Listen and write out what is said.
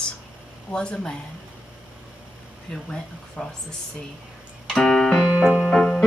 Was a man who went across the sea.